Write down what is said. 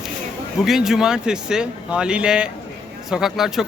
Bugün cumartesi, haliyle sokaklar çok